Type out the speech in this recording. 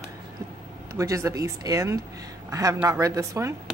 Witches of East End. I have not read this one.